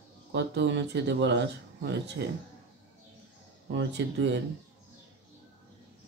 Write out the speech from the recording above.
কত অনুচ্ছেদে বলা হয়েছে? অনুচ্ছেদ 2-এর।